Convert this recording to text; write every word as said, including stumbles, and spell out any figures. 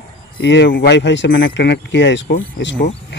ये वाईफाई से मैंने कनेक्ट किया है इसको इसको।